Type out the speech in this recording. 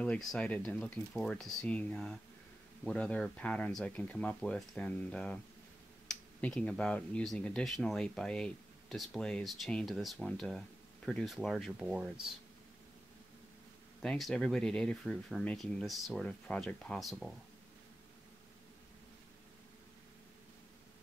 Really excited and looking forward to seeing what other patterns I can come up with, and thinking about using additional 8x8 displays chained to this one to produce larger boards. Thanks to everybody at Adafruit for making this sort of project possible.